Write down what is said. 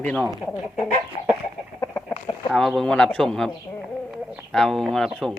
พี่น้อง พามาเบิ่งมารับชมครับ พามาเบิ่งมารับชม